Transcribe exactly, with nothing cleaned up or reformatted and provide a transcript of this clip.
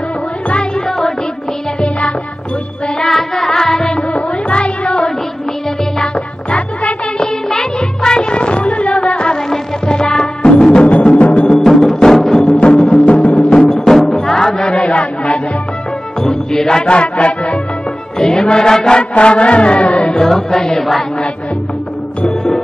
නූල් වෛරෝඩිත් මිල වෙලා පුෂ්ප රාග ආර නූල් වෛරෝඩිත් මිල වෙලා රතු කැට නිල් මැණික් පළිඟු මුළු ලොව අවනත කළා. සාගරයක් මැද පුංචි රටක් ඇත. එහෙම රටක් තව ලෝකයෙවත් නැත.